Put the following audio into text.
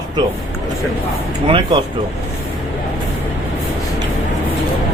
কষ্ট, অনেক কষ্ট।